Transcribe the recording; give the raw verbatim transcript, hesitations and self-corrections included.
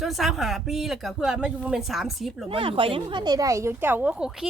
จนสามหาปีแล้วก็เพื่อมาอยู่ประมาณสามสิบหรือ หน้าข่อยยังพันได้ได้อยู่เจ้าว่าโคขี้